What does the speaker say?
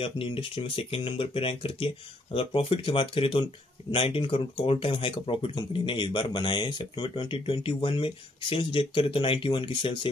अपनी इंडस्ट्री में second number पर रैंक करती है। अगर प्रॉफिट की बात करें तो 19 करोड़ का all time high का प्रॉफिट कंपनी ने इस बार बनाया है सितंबर 2021 में। सेल्स चेक करें तो 91 की सेल्स है।